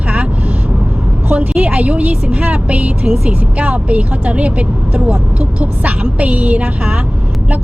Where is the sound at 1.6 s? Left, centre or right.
Right.